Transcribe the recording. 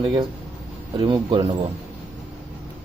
থেকে রিমুভ করে নেব।